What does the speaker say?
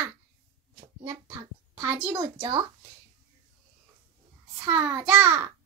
나 바지도 있죠. 사자.